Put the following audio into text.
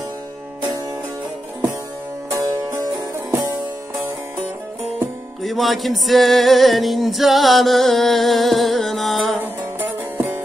Kıyma kimsenin canına.